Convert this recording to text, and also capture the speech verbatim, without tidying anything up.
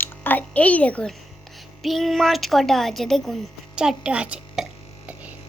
আর এই দেখুন পিঙ্ক মাছ কটা আছে, দেখুন চারটে আছে।